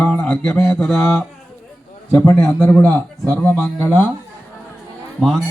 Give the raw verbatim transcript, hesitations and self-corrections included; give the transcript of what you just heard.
అర్ఘ్యమే తదా. చెప్పండి అందరు కూడా, సర్వమంగళ. మాంగ.